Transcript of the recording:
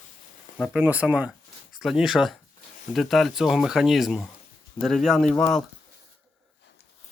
Напевно, сама складніша деталь цього механізму. Дерев'яний вал.